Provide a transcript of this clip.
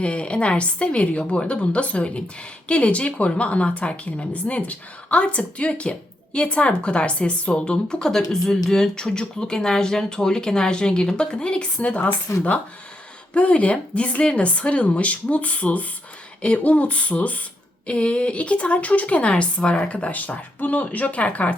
Enerjisi de veriyor. Bu arada bunu da söyleyeyim. Geleceği koruma anahtar kelimemiz nedir? Artık diyor ki yeter bu kadar sessiz olduğum, bu kadar üzüldüğün, çocukluk enerjilerine, toyluk enerjilerine girdin. Bakın her ikisinde de aslında böyle dizlerine sarılmış, mutsuz, umutsuz iki tane çocuk enerjisi var arkadaşlar. Bunu Joker kartı.